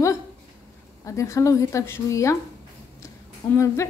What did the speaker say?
غادي نخلوه يطيب شوية ومن بعد.